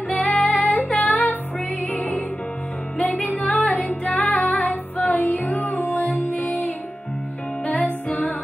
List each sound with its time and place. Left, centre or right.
0.1 s female singing: left
0.9 s music: left